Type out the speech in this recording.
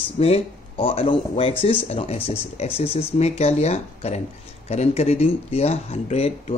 में और along y axis, along x axis, x axis में क्या लिया, करंट, करंट का रीडिंग लिया 100,